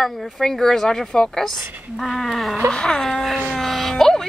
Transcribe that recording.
Your finger is out of focus. Oh,